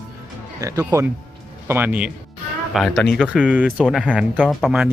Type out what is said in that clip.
เนี่ยทุกคนประมาณนี้ ไปตอนนี้ก็คือโซนอาหารก็ประมาณ